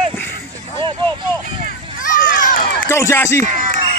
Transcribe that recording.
Go, Joshy.